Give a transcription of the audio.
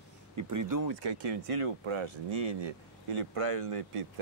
И придумать какие-нибудь или упражнения, или правильное питание.